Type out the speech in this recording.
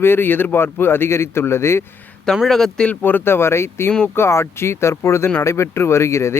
எதிர்பார்ப்பு அதிகரித்துள்ளது. தமிழகத்தில் பொறுத்தவரை திமுக ஆட்சி தற்பொழுது நடைபெற்று வருகிறது.